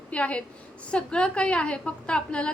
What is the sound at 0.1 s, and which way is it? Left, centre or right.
A woman's voice, left.